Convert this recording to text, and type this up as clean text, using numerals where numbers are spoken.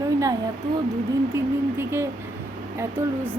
না, এত দুদিন তিন দিন থেকে এত লুজ।